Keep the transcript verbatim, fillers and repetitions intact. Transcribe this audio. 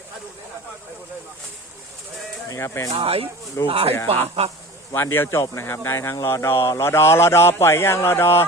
นี่ครับเป็น ลูกเสือ วันเดียวจบนะครับ ได้ทั้งรอดอรอดอรอดอปล่อยยังรอดอ